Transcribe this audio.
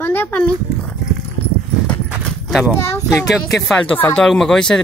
Deu pra mim. Tá bom. E que faltou? Faltou alguma coisa?